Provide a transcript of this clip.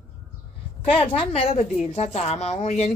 खैल छान मेरा त दिल छा चामा हो। यानी।